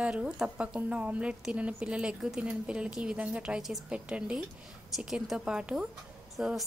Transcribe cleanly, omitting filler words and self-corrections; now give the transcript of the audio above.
తప్పకుండా ఆమ్లెట్ తినని పిల్లలు, ఎగ్ తినని పిల్లలకి ఈ విధంగా ట్రై చేసి పెట్టండి చికెన్తో పాటు. సో.